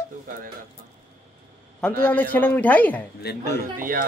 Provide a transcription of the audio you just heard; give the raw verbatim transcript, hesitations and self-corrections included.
तू का देखा था? हम तो जाने छेना की मिठाई है। लड्डू। दिया।